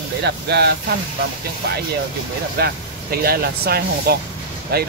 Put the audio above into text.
Để đạp ga phanh và một chân phải dùng để đạp ga. Thì đây là sai hoàn toàn. Đây.